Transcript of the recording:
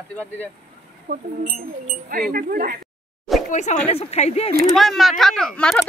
পইচা হ'লে চব খাই দিয়ে। মই মাথাটো।